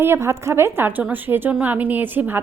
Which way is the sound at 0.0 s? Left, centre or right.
Right.